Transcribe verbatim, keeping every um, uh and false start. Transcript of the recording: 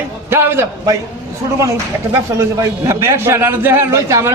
যাও, আমি যাও। ভাই, ছোট মানুষ একটা ব্যবসা লইছে ভাই। ব্যবসাটা দেখা লইছে আমার।